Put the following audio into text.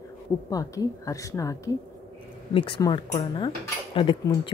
ಉಪ್ಪು ಹಾಕಿ, ಅರಿಶಿನ ಹಾಕಿ ಮಿಕ್ಸ್ ಮಾಡ್ಕೊಳ್ಳೋಣ. ಅದಕ್ಕೆ ಮುಂಚೆ.